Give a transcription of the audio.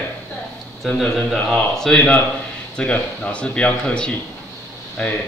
对。真的真的哈，所以呢，这个老师不要客气，哎。